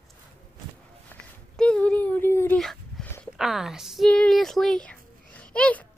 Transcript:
Ah, seriously? It's